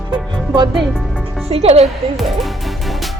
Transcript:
বদ্দি cigarette দিছে।